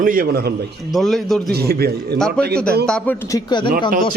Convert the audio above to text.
নিয়ে যাবো না এখন ভাই। ধরলেই দৌড় দিব। জি ভাই, তারপর একটু দেন, তারপর একটু ঠিক করে দেন, কারণ।